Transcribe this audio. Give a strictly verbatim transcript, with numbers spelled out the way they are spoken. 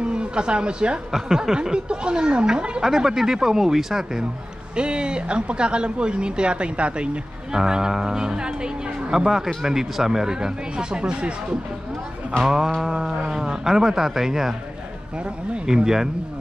Kasama siya. Andito ka na naman. Ano ba't hindi pa umuwi sa atin? Eh, ang pagkakalam ko, hinintay yata yung tatay niya. Ah. Tatay niya. Ah, bakit nandito sa Amerika? Sa San Francisco. Ah, ano ba tatay niya? Parang ano eh. Indian?